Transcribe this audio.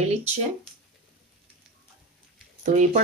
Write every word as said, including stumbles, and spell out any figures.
જ છે, તો એ પણ.